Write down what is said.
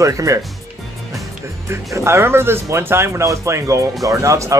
Come here. I remember this one time when I was playing Garden Ops, I